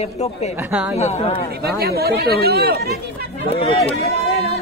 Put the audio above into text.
Laptop पे। हाँ, laptop पे हुई है।